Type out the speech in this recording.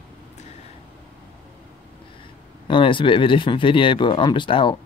I know it's a bit of a different video, but I'm just out.